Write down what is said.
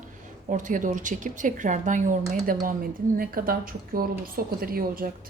Ortaya doğru çekip tekrardan yoğurmaya devam edin. Ne kadar çok yoğrulursa o kadar iyi olacaktır.